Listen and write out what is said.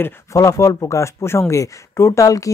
ফলাফল প্রকাশ প্রসঙ্গে। টোটাল।